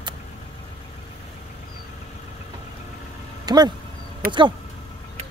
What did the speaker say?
Come on, let's go.